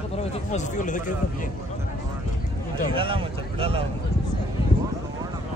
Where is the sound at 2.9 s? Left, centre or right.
Centre.